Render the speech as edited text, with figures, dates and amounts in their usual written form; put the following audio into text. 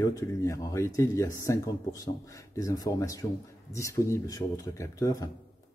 Haute lumière. En réalité, il y a 50% des informations disponibles sur votre capteur, enfin